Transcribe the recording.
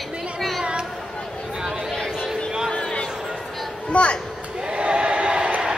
Come on.